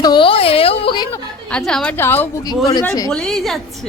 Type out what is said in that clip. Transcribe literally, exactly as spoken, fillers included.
ও এও বুকিং, আচ্ছা আবার যাও বুকিং করেছে। বলেই যাচ্ছে।